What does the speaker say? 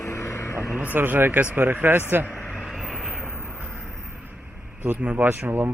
Так, ну це вже якесь перехрестя. Тут ми бачимо.